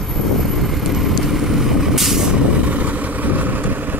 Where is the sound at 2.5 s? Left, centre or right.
Right.